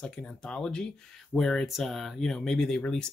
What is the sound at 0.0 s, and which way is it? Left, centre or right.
Speech, centre.